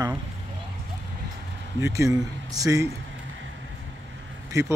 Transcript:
You can see people.